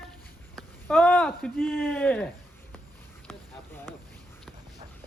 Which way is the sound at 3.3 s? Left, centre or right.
Centre.